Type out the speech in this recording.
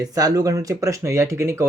चालू घडामोडीचे प्रश्न या ठिकाणी कव्हर.